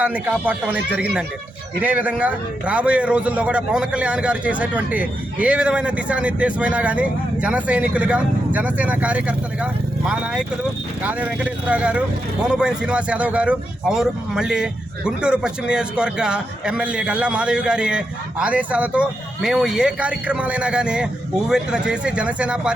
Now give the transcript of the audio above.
కాపాడటం అనేది జరిగిందండి. ఇదే విధంగా రాబోయే రోజుల్లో కూడా పవన్ కళ్యాణ్ గారు చేసేటువంటి ఏ విధమైన దిశానిర్దేశమైనా కానీ జన సైనికులుగా, జనసేన కార్యకర్తలుగా మా నాయకులు గాదె వెంకటేశ్వరరావు గారు, బోనబోయిన శ్రీనివాస్ యాదవ్ గారు, మళ్ళీ గుంటూరు పశ్చిమ నియోజకవర్గ ఎమ్మెల్యే గల్లా మాధవి గారి ఆదేశాలతో మేము ఏ కార్యక్రమాలైనా కానీ ఉవ్వెత్తున చేసి జనసేన పార్టీ.